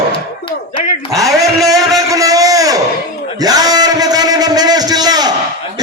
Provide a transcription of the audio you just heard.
ಅವ್ರು ನೋಡ್ಬೇಕು ನಾವು. ಯಾರ ಮುಖಾನು ನಮ್ಗೆ ನೋಡೋಷ್ಟಿಲ್ಲ.